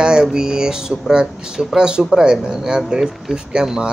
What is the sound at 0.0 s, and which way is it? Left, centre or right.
Speech, centre.